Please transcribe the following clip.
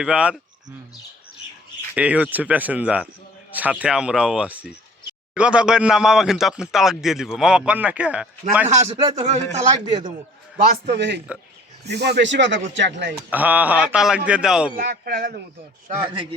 এবার এই হচ্ছে প্যাসেঞ্জার, সাথে আমরাও আছি। কথা কইেন না মামা, কিন্তু আপনি তালাক দিয়ে দিব। মামা কন না কে? না না, আসলে তোকে আমি তালাক দিয়ে দেবো বাস্তবে। তুই কোনো বেশি কথা করছি একলাই। হ্যাঁ হ্যাঁ, তালাক দিয়ে দেওয়া হবো। লাখ ফেলা দেবো তোর।